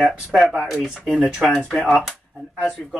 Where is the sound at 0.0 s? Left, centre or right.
Centre.